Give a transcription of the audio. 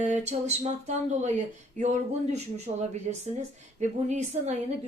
Çalışmaktan dolayı yorgun düşmüş olabilirsiniz ve bu Nisan ayını